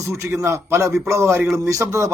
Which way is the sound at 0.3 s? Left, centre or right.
Right.